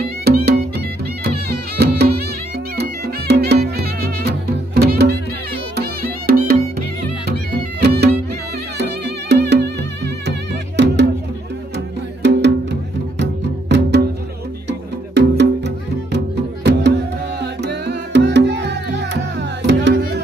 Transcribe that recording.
(no speech)